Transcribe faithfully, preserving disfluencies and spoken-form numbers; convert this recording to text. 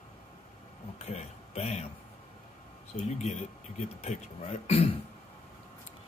Okay, bam. So you get it. You get the picture, right?